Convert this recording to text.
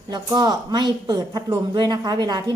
แล้วก็ไม่เปิดพัดลมด้วยนะคะ เวลาที่